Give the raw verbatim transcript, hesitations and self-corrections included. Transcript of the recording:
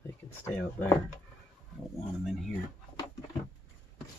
They can stay out there. I don't want them in here.